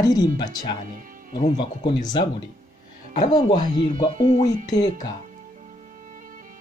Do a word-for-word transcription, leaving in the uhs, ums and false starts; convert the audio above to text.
Aririmba cyane, urumva kuko ni zaburi. Aravuga ngo hahirwa Uwiteka.